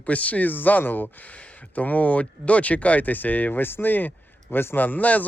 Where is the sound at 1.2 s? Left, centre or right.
Left.